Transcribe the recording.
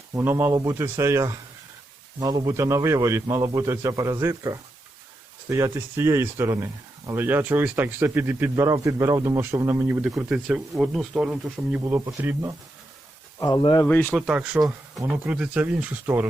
Воно мало бути все, мало бути на виворіт, мала бути ця паразитка стояти з цієї сторони. Але я чогось так все підбирав, підбирав, думав, що воно мені буде крутитися в одну сторону, ту, що мені було потрібно. Але вийшло так, що воно крутиться в іншу сторону.